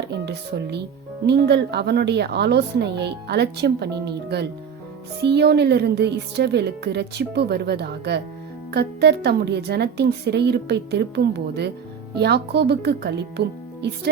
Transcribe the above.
என்று சொல்லி நீங்கள் அவனுடைய ஆலோசனையை அலட்சியம் பண்ணினீர்கள். சீயோனிலிருந்து இஸ்ரவேலுக்கு இரட்சிப்பு வருவதாக. கர்த்தர் தம்முடைய ஜனத்தின் சிறையிருப்பை திருப்பும் போது யாக்கோபுக்கு களிப்பும்.